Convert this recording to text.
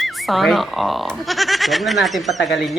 Sana all. Huwag na natin patagalin.